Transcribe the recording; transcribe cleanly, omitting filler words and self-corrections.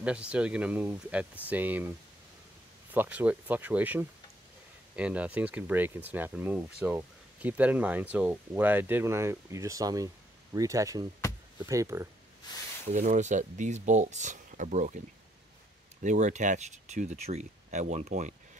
Necessarily going to move at the same fluctuation, and things can break and snap and move. So keep that in mind. So what I did when you just saw me reattaching the paper was I noticed that these bolts are broken. They were attached to the tree at one point.